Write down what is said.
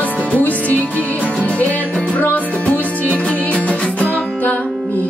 Пустяки, это просто пустяки. Stop.